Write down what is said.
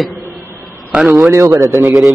Waan walii yoo kadhatanii gadi.